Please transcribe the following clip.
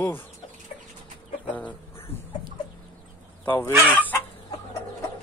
Talvez.